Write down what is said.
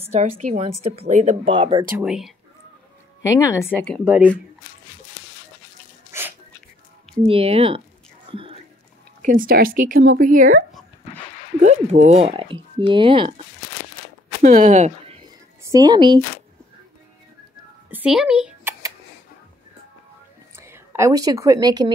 Starsky wants to play the bobber toy. Hang on a second, buddy. Yeah. Can Starsky come over here? Good boy. Yeah. Sammy. Sammy. I wish you'd quit making me.